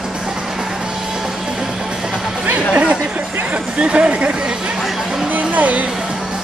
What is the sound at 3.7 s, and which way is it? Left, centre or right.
Speech, right.